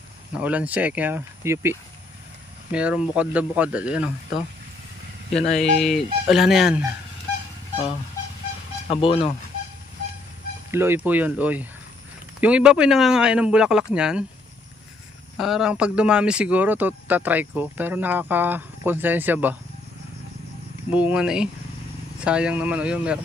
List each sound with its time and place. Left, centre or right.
0.3 s speech: centre
5.3 s speech: centre
8.9 s speech: left
10.7 s speech: centre
15.3 s speech: centre
20.9 s speech: centre